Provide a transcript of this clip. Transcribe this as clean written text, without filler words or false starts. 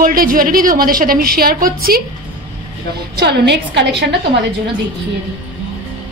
গোল্ডের জুয়েলারি তোমাদের সাথে আমি শেয়ার করছি। চলো নেক্সট কালেকশনটা তোমাদের জন্য দেখিয়ে দিই।